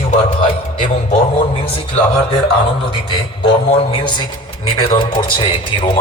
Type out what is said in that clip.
YouTuber ভাই এবং Barman music লাভারদের আনন্দ দিতে বর্মন মিউজিক নিবেদন করছে একটি।